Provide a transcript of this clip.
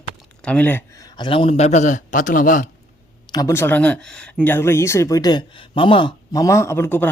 தமிழே அதெல்லாம் ஒன்றும் பயப்படாத, பார்த்துக்கலாம் வா அப்படின்னு சொல்கிறாங்க. இங்கே அதுக்குள்ளே ஈஸ்வரி போயிட்டு மாமா மாமா அப்படின்னு கூப்பிட்றாங்க.